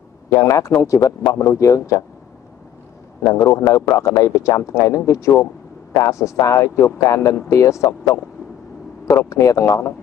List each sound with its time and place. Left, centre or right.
0.3 s a man's voice: left
3.3 s a man's voice: left
9.3 s a man's voice: left